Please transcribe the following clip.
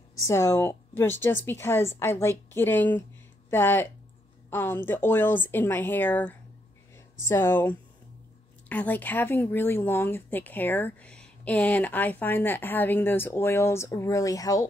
So just because I like getting that the oils in my hair. So I like having really long, thick hair, and I find that having those oils really help.